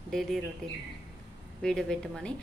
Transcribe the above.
Daily routine video పెట్టమని.